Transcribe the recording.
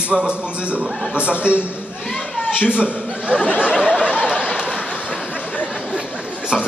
Zwar, was bei uns ist, aber was sagt der? Schiffe. Sagt